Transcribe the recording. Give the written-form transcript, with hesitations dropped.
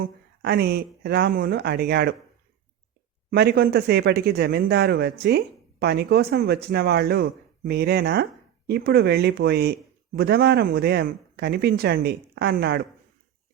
అని రామును అడిగాడు. మరికొంతసేపటికి జమీందారు వచ్చి, పని కోసం వచ్చిన వాళ్ళు మీరేనా? ఇప్పుడు వెళ్ళిపోయి బుధవారం ఉదయం కనిపించండి అన్నాడు.